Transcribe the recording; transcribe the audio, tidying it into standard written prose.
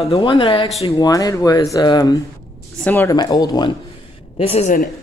The one that I actually wanted was similar to my old one. This is an